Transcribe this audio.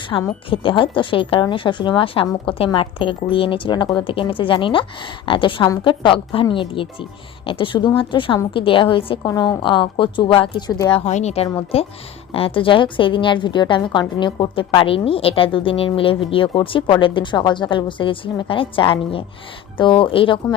শামুক খেতে হয়, তো সেই কারণে শাশুড়ি মা শামুক কোথায় মাঠ থেকে কুড়িয়ে এনেছিল না কোথা থেকে এনেছে জানি না, তো শামুকের টক বানিয়ে দিয়েছি। তো শুধুমাত্র শামুকই দেওয়া হয়েছে, কোনো কচু বা কিছু দেওয়া হয়নি এটার মধ্যে। তো যাই হোক, সেই দিনই আর ভিডিওটা আমি কন্টিনিউ করতে পারিনি, এটা দুদিনের মিলে ভিডিও করছি। পরের দিন সকাল সকাল বসে গেছিলাম এখানে চা নিয়ে। তো এইরকম।